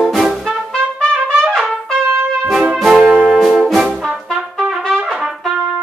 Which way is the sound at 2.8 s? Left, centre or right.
Centre.